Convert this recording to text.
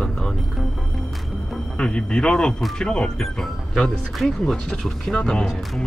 나오니까. 이 미러로 볼 필요가 없겠다. 야, 근데 스크린 큰 거 진짜 좋긴 하다, 그지?